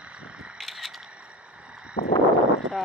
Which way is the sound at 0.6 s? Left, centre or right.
Centre.